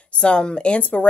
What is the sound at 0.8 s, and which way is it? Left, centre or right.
Speech, left.